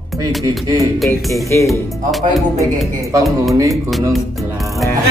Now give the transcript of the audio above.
PGG. PGG. Apa itu PGG? Penghuni Gunung Gelap. Nah.